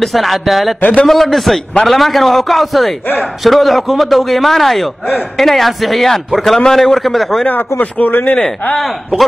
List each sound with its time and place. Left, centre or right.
0.0 s a man's voice: centre
7.8 s speech: left